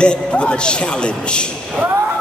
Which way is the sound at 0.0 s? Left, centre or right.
Left.